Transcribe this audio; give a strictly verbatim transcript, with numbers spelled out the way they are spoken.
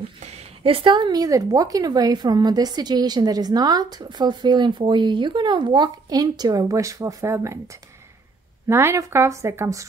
It's telling me that walking away from this situation that is not fulfilling for you, you're gonna walk into a wish fulfillment. Nine of Cups that comes